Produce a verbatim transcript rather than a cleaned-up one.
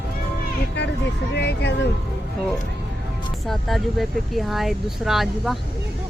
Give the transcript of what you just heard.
हे काढू दे सगळ्या याच्याजवळ. हो, सात आजोबापैकी हा आहे दुसरा आजोबा.